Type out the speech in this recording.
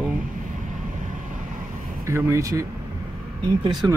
Realmente impressionante.